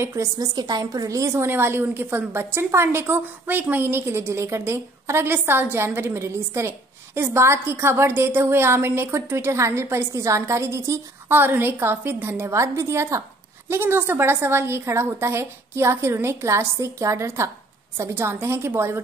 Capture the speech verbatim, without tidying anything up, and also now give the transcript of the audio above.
Christmas के time पर release होने वाली उनकी फिल्म बच्चन पांडे को वो एक महीने के लिए डिले कर दें और अगले साल जनवरी में रिलीज करें। इस बात की खबर देते हुए आमिर ने खुद ट्विटर हैंडल पर इसकी जानकारी दी थी और उन्हें काफी धन्यवाद भी दिया था। लेकिन दोस्तों, बड़ा सवाल ये खड़ा होता है कि आखिर उन्हें क्लैश से क्या डर था। सभी जानते हैं कि बॉलीवुड।